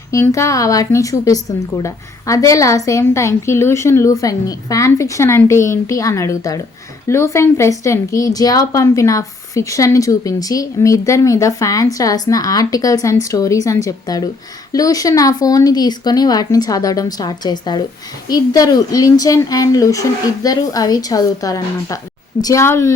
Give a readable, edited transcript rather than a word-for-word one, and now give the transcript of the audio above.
ఇంకా వాటిని చూపిస్తుంది కూడా. అదేలా సేమ్ టైంకి లూషన్ లూఫెంగ్ని ఫ్యాన్ ఫిక్షన్ అంటే ఏంటి అని అడుగుతాడు. లూఫెంగ్ ప్రెసిడెంట్కి జియావ్ పంపిన ఫిక్షన్ని చూపించి మీ ఇద్దరి మీద ఫ్యాన్స్ రాసిన articles and stories అని చెప్తాడు. లూషన్ ఆ ఫోన్ని తీసుకొని వాటిని చదవడం స్టార్ట్ చేస్తాడు. ఇద్దరు లించెన్ అండ్ లూషన్ ఇద్దరు అవి చదువుతారనమాట. జియావ్.